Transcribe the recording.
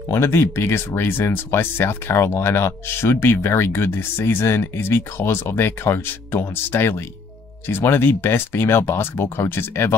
One of the biggest reasons why South Carolina should be very good this season is because of their coach, Dawn Staley. She's one of the best female basketball coaches ever.